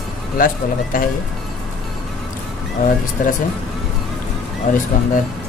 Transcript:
Last वाला पत्ता है ये, और इस तरह से, और इसको अंदर।